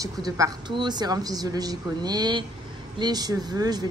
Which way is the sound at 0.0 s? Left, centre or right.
Centre.